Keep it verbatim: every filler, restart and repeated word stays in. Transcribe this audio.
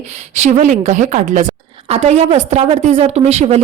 शिवलिंग हे काढलं जातं. आता या वस्त्रावरती जर तुम्ही शिवलिंग